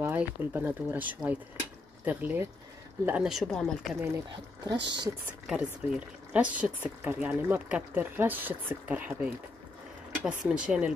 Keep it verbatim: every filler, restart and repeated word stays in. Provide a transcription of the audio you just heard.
والبندورة شوي تغلي. هلا أنا شو بعمل كمان؟ بحط رشة سكر صغيرة، رشة سكر يعني ما بكتر، رشة سكر حبايبي، بس منشان.